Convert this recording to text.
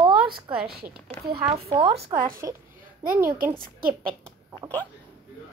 Square sheet. If you have 4 square sheet, then you can skip it. Okay.